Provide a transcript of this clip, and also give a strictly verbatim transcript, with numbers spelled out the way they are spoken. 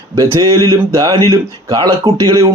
ബഥേലിലും ദാനിലും കാളക്കുട്ടികളെ.